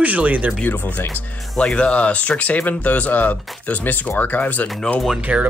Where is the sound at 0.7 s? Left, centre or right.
Left.